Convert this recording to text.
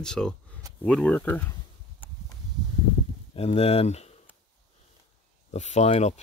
So woodworker. And then the final.